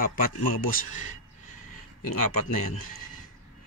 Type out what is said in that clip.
Apat mga boss. Yung apat na yan.